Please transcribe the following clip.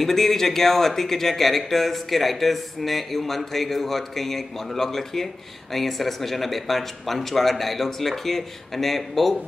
બધી એવી જગ્યાઓ હતી કે જ્યાં કેરેક્ટર્સ કે રાઇટર્સને એવું મન થઈ ગયું હોત કે અહીંયા એક મોનોલોગ લખીએ, અહીંયા સરસ મજાના બે પાંચ પંચવાળા ડાયલોગ્સ લખીએ અને બહુ.